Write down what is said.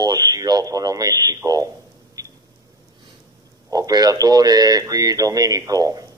Xilofono Messico. Operatore qui Domenico.